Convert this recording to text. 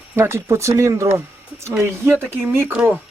Значить, по циліндру є такий мікро.